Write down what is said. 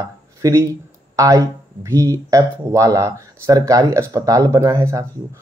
Free IVF वाला सरकारी अस्पताल बना है साथियों।